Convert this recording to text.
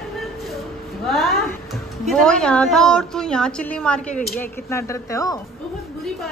वो यहाँ था और तू यहाँ चिल्ली मार के गई है, कितना डरते हो। बहुत बुरी बात।